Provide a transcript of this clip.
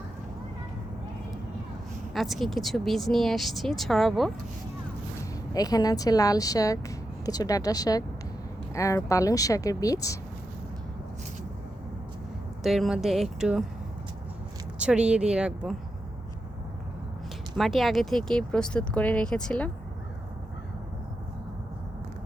আজকে কিছু বীজ নিয়ে আসছি, ছড়াবো। এখানে আছে লাল শাক, কিছু ডাঁটা শাক আর পালং শাকের বীজ। তো এর মধ্যে একটু ছড়িয়ে দিয়ে রাখবো। মাটি আগে থেকেই প্রস্তুত করে রেখেছিলাম।